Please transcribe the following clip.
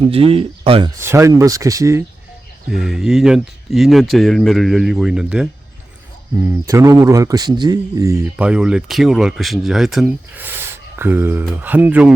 샤인 머스켓이 2년째 열매를 열리고 있는데, 저놈으로 할 것인지 이 바이올렛 킹으로 할 것인지 하여튼 그 한.